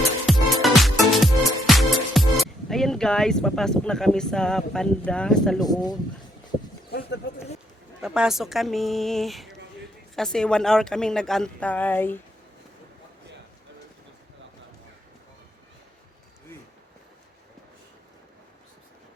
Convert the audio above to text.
Ayan guys, papasok na kami sa panda sa loob. Papasok kami kasi 1 hour kaming nag-antay.